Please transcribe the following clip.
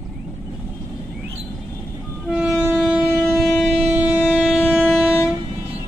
(no speech)